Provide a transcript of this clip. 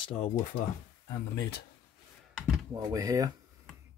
Star woofer and the mid while we're here.